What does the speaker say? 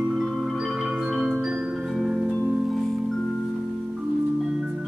(no speech)